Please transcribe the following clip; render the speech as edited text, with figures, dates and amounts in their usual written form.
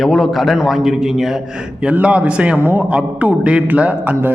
எவ்வளோ கடன் வாங்கியிருக்கீங்க, எல்லா விஷயமும் அப் டு டேட்டில் அந்த.